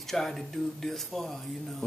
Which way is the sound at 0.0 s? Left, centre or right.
Centre.